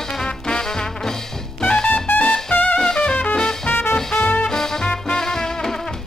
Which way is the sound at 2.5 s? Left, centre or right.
Left.